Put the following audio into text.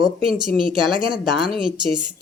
ఒప్పించి మీకు ఎలాగైనా దానం ఇచ్చేసి.